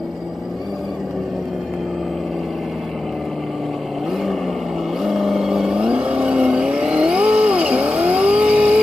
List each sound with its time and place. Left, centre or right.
5.0 s vehicle: centre